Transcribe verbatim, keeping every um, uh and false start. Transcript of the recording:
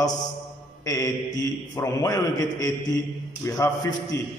Plus eighty. From where we get eighty? We have fifty.